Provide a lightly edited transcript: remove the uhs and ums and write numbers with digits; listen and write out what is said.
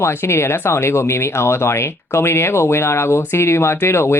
မှာရှိနေတဲ့လက်ဆောင်လေးကိုမြင်ပြီးအံ့ဩသွားတယ်။ကုမ္ပဏီထဲကိုဝင်လာတာကို CCTV မှာတွေ့လို့ဝင်